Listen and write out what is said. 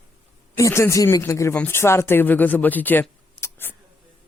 Ja ten filmik nagrywam w czwartek, wy go zobaczycie.